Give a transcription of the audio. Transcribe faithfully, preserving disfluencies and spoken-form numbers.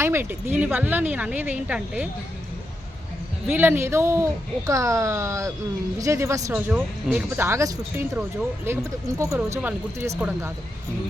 ఏంటి దీనివల్ల నేను అనేది ఏంటంటే, వీళ్ళని ఏదో ఒక మ్, విజయ్ దివస్ రోజు, లేకపోతే ఆగస్ట్ ఫిఫ్టీన్త్ రోజు, లేకపోతే ఇంకొక రోజు వాళ్ళని గుర్తు చేసుకోవడం కాదు.